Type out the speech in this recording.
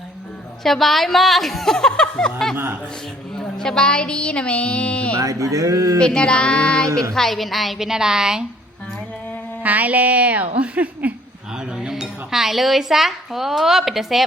สบายมาก สบายมาก สบายดีนะแม่ สบายดีเด้อ เป็นอะไร เป็นไข้เป็นไอเป็นอะไร หายแล้ว หายแล้ว หายแล้วยังบ่คัก หายเลยซะ โอ้ เป็นตาแซ่บ